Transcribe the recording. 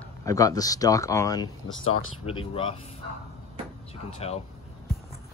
I've got the stock on. The stock's really rough, as you can tell.